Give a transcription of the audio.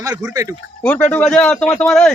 আমার ঘুরপেটুক। ঘুরপেটুক আছে। আর তোমার এই?